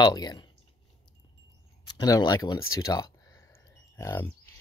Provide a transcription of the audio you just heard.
Again. I don't like it when it's too tall.